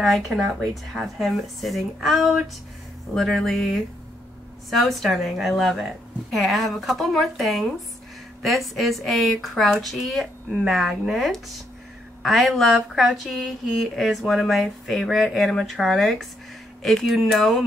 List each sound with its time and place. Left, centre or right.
0.0 s speech: centre